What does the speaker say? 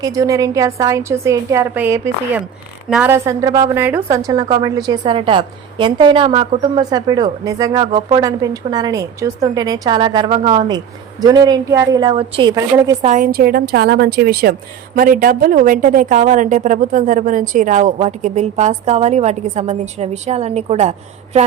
Junior NTR సాయం చూసి ఎన్టీఆర్ పై AP CM Nara Chandrababu Naidu సంచలన కామెంట్లు చేశారట. ఎంతైనా మా కుటుంబ సభ్యుడు నిజంగా గొప్పోడు అనిపించుకున్నారని చూస్తుంటేనే చాలా గర్వంగా ఉంది. జూనియర్ ఎన్టీఆర్ ఇలా వచ్చి ప్రజలకి సాయం చేయడం చాలా మంచి విషయం. మరి డబ్బులు వెంటనే కావాలంటే ప్రభుత్వం తరపు నుంచి రావు, వాటికి బిల్ పాస్ కావాలి, వాటికి సంబంధించిన విషయాలన్నీ కూడా.